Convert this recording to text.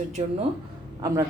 জন্য আমরা।